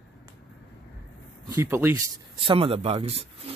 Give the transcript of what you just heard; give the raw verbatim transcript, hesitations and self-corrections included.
Keep at least some of the bugs.